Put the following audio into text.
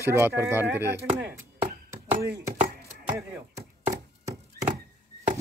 आशीर्वाद प्रदान करे।